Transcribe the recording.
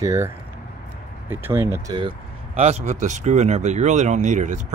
Here between the two. I also put the screw in there, but you really don't need it. It's